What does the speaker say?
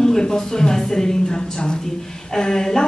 Comunque possono essere rintracciati.